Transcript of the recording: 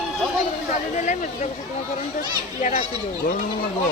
তোমার।